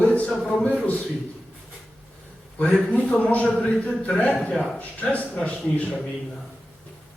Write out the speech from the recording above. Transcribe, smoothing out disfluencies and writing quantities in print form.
Молиться про мир у світі. Бо як ні, то може прийти третя, ще страшніша війна.